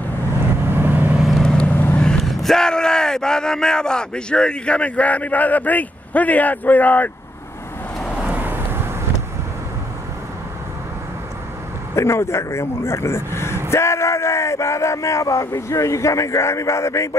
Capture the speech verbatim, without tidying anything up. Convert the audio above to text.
Saturday by the mailbox. Be sure you come and grab me by the pink hoodie hat, sweetheart. They know exactly I'm gonna react to this. Saturday by the mailbox. Be sure you come and grab me by the pink.